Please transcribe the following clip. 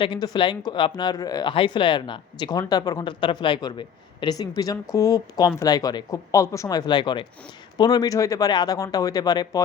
কিন্তু ফ্লাইং আপনার high flyer না যে ঘন্টার পর ঘন্টা তারা ফ্লাই করবে। রেসিং পিজন খুব কম ফ্লাই করে, খুব অল্প সময় ফ্লাই করে, 15 মিনিট হইতে পারে, আধা ঘন্টা হইতে পারে।